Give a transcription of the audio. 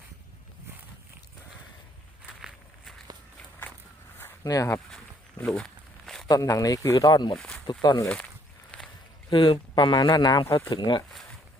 เนี่ยครับ ดู ต้นทางนี้คือรอดหมดทุกต้นเลย คือประมาณว่าน้ำเขาถึงอะ